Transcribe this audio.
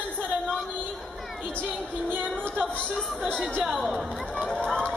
Ceremonii i dzięki niemu to wszystko się działo.